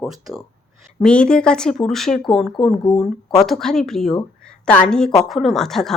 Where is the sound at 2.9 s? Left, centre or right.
Centre.